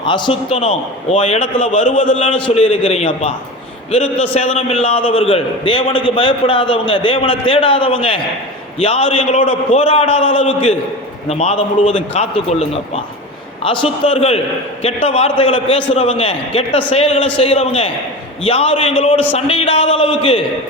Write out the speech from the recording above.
அசுத்தனும் உன் இடத்துல வருவதில்லைன்னு சொல்லியிருக்கிறீங்கப்பா. விருத்த சேதனம் இல்லாதவர்கள், தேவனுக்கு பயப்படாதவங்க, தேவனை தேடாதவங்க யாரும் எங்களோட போராடாத அளவுக்கு இந்த மாதம் முழுவதும் காத்து கொள்ளுங்கப்பா. அசுத்தர்கள், கெட்ட வார்த்தைகளை பேசுகிறவங்க, கெட்ட செயல்களை செய்கிறவங்க யாரும் எங்களோடு சண்டையிடாத அளவுக்கு.